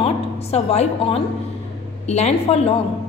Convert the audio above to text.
Not survive on land for long.